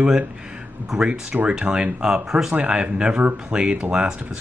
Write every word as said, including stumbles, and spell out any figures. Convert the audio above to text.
It. Great storytelling. Uh, personally, I have never played The Last of Us.